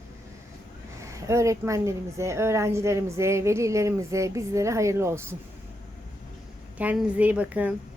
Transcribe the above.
Öğretmenlerimize, öğrencilerimize, velilerimize, bizlere hayırlı olsun. Kendinize iyi bakın.